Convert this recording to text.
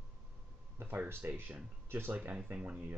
the fire station. Just like anything when you